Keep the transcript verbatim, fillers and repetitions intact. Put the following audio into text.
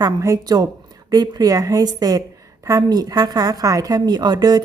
ทำให้จบ รีบเคลียร์ให้เสร็จ ถ้ามีถ้าค้าขายถ้ามีออเดอร์